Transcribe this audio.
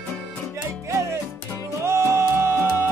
Y ay, qué destino.